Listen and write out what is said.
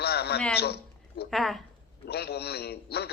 รามัก แม่น ค่ะ ของผมนี่มัน